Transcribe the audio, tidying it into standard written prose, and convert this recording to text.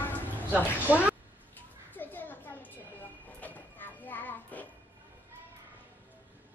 Giỏi quá. Chưa chưa làm sao mà chuyển được. Nào ra đây.